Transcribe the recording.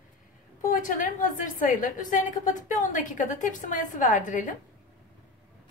Poğaçalarım hazır sayılır. Üzerini kapatıp bir 10 dakikada tepsi mayası verdirelim.